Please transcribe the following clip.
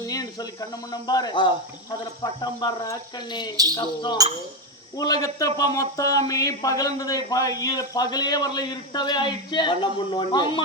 சொல்லி கண்ணு முன்னம் பாரு. அதுல பட்டம் பாடுற கண்ணே கஷ்டம். உலகத்தை மொத்தமே பகலந்தது, பகலே வரல, இருட்டவே ஆயிடுச்சு. கண்ண முன்னோன்னே. அம்மா.